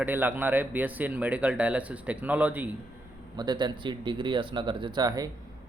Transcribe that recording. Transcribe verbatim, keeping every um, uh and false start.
लागणार आहे B S C in medical dialysis टेक्नॉलॉजीमध्ये त्यांची डिग्री असणं गरजेचं आहे.